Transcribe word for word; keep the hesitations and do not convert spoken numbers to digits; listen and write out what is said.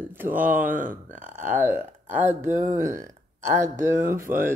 Svaren I, I do I do for.